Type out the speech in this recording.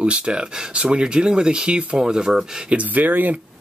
Usted. So when you're dealing with a he form of the verb, it's very